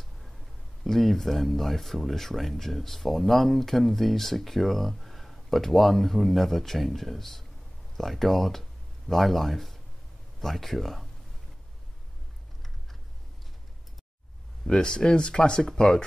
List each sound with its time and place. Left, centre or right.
0.8 s speech: centre
14.7 s speech: centre